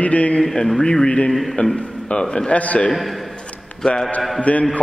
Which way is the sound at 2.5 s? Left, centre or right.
Left.